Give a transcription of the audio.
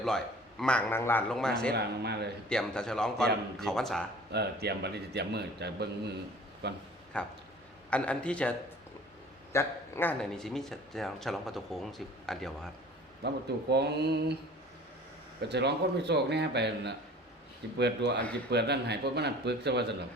ร้อยม้างนั่งร้านลงมาเสร็จ นั่งร้านลงมาเลย เตรียมจะฉลองก่อนเข้าพรรษา เออเตรียมบัดนี้จะเตรียมมือจะเบิ่งมือก่อน ครับ อันที่จะจัดงานอันนี้สิมีฉลองประตูโค้งสิอันเดียวบ่ครับ ว่าประตูของก็จะร้องคนมีโชคแน่ไปนั่นน่ะสิเปิดตัวอันสิเปิดนั่นให้เพราะมันนั่นปึกซะว่าซั่นดอก